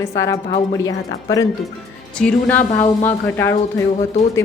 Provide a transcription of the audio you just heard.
સારા ભાવ મળ્યા હતા, પરંતુ જીરુના ભાવમાં ઘટાડો થયો હતો.